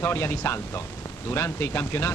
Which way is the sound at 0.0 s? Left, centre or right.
Left.